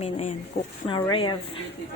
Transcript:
Ayan, cook na ref.